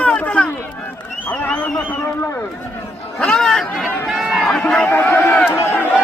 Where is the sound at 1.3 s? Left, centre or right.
Left.